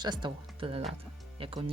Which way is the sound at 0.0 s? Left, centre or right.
Centre.